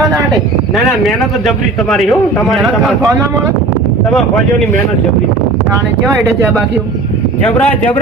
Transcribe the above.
ના, ના, મહેનત તો જબરી તમારી હો, તમારી. મહેનત ફોન ના મળે. તમારા ફૌજીઓની મહેનત જબરી. તાણે કેવા એટલે ત્યાં બાકી? જબરા જબરા.